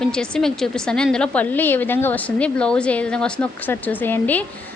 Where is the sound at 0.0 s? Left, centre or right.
Centre.